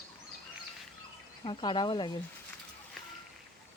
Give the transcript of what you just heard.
हा काढावा लागेल.